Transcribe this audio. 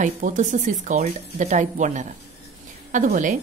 Hypothesis is called the type 1 error. അതുപോലെ.